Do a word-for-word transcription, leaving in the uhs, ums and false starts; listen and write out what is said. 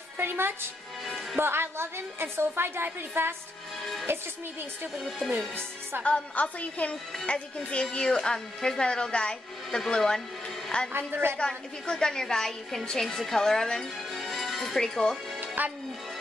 Pretty much. But I love him, and so if I die pretty fast, it's just me being stupid with the moves. Sorry. Um, also, you can, as you can see, if you, um, here's my little guy, the blue one. Um, I'm the red one. on, If you click on your guy, you can change the color of him. It's pretty cool. I'm.